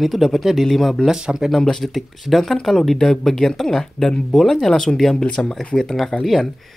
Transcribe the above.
Itu dapatnya di 15 sampai 16 detik. Sedangkan kalau di bagian tengah dan bolanya langsung diambil sama FW tengah kalian,